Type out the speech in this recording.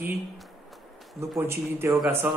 No pontinho de interrogação.